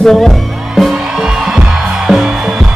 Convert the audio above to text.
So much.